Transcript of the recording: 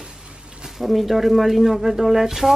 Pomidory malinowe do leczo.